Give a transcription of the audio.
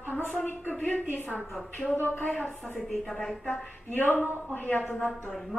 パナソニックビューティーさんと共同開発させていただいた美容のお部屋となっております。